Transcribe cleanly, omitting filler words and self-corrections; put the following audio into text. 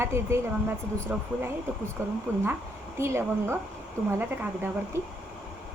ते जे लवंगाचं दुसरं फूल आहे ते कुस्करून पुन्हा ती लवंग तुम्हाला त्या कागदावरती.